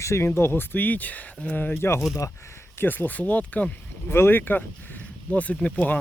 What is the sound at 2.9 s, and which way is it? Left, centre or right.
Speech, left.